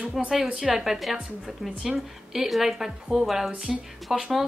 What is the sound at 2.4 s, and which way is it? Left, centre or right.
A woman's voice, centre.